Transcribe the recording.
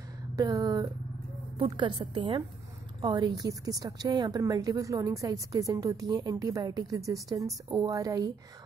Put कर सकते हैं। और ये इसकी स्ट्रक्चर है, यहाँ पर multiple cloning sites present होती हैं, antibiotic resistance, ORI।